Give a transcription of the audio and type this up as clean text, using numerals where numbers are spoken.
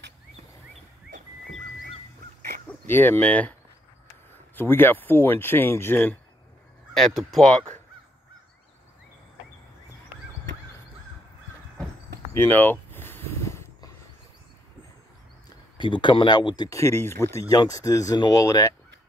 Yeah, man. So we got 4 and change in at the park. You know, people coming out with the kiddies, with the youngsters and all of that.